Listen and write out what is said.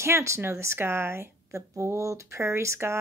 Can't know the sky, the bold prairie sky.